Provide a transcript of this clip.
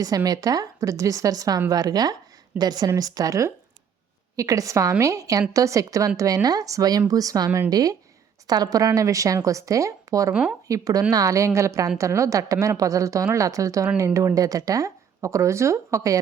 సమేత పృథ్వీశ్వర స్వామివారిగా దర్శనమిస్తారు. ఇక్కడ స్వామి ఎంతో శక్తివంతమైన స్వయంభూ స్వామి అండి. స్థల పురాణ విషయానికి వస్తే పూర్వం ఇప్పుడున్న ఆలయం గల ప్రాంతంలో దట్టమైన పొదలతోనూ లతలతోనూ నిండి ఉండేదట. ఒకరోజు ఒక